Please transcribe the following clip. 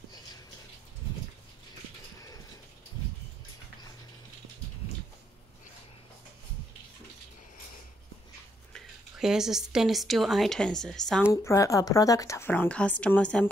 Here's stainless steel items, some product from customer sample.